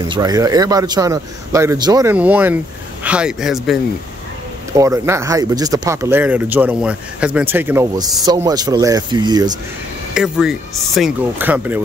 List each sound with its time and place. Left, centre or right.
0.1 s speech: centre
4.7 s speech: centre
10.1 s speech: centre